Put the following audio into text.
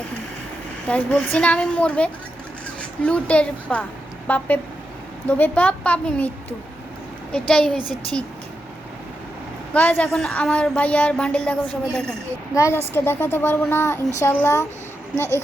দেখেন গাইস, বলছি না আমি মরবে। লুটের পা পাপে লোভে পাপ, পাপে মৃত্যু, এটাই হয়েছে ঠিক। গাইস, এখন আমার ভাইয়ার বান্ডেল দেখাবো, সবাই দেখেন। গাইস, আজকে দেখাতে পারবো না ইনশাল্লাহ।